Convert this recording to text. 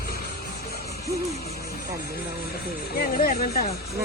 ഞങ്ങള് വരണം കേട്ടോ.